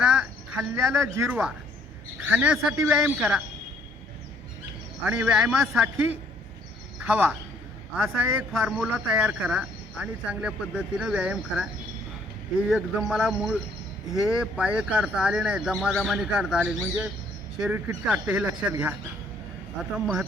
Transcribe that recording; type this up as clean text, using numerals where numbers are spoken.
खाल्ल्याला जिरवा, खाण्यासाठी व्यायाम करा आणि व्यायामासाठी खावा, असा एक फॉर्म्युला तयार करा आणि चांगल्या पद्धतीनं व्यायाम करा. हे एकदम मला मूळ हे पाय काढता आले नाही, दमादमाने काढता आले, म्हणजे शरीर किती काढते हे लक्षात घ्या. आता.